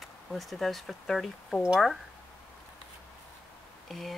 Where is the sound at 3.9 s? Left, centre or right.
Centre.